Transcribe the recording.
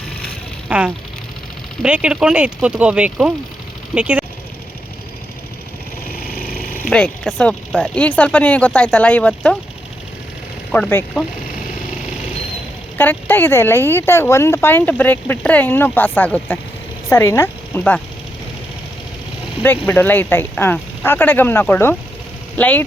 ಹಾಂ, ಬ್ರೇಕ್ ಹಿಡ್ಕೊಂಡೆ ಇದು ಕೂತ್ಕೋಬೇಕು ಬೇಕಿದ್ರೆ. Break, super. ಈಗ ಸ್ವಲ್ಪ ನಿನಗೆ ಗೊತ್ತಾಯ್ತಲ್ಲ, ಇವತ್ತು ಕೊಡಬೇಕು. ಕರೆಕ್ಟಾಗಿದೆ. ಲೈಟಾಗಿ ಒಂದು ಪಾಯಿಂಟ್ ಬ್ರೇಕ್ ಬಿಟ್ಟರೆ ಇನ್ನೂ ಪಾಸ್ ಆಗುತ್ತೆ, ಸರಿನಾ? ಬಾ, ಬ್ರೇಕ್ ಬಿಡು ಲೈಟಾಗಿ. ಹಾಂ, ಆ ಕಡೆ ಗಮನ ಕೊಡು ಲೈಟ್.